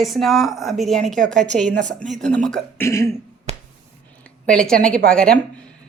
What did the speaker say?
റൈസിനോ ബിരിയാണിക്കോ ഒക്കെ ചെയ്യുന്ന സമയത്ത് നമുക്ക് വെളിച്ചെണ്ണയ്ക്ക് പകരം